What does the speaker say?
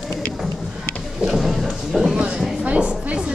Amore, fai.